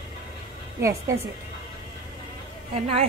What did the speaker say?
Yes, that's it. And I